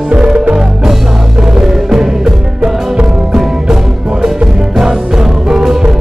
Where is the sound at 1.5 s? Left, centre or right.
Centre.